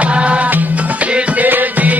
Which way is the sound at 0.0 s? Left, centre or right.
Right.